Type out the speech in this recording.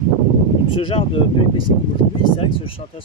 Donc ce genre de péripéties comme aujourd'hui, c'est vrai que je suis intéressant.